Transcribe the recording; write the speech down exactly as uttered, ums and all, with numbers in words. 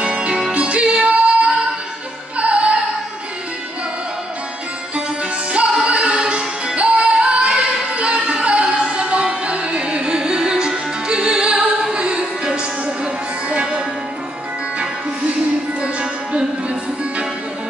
Tu que andas de fé perdida, sabe Deus em que lembrança não vês que eu vivo na esperança que vivas na minha vida.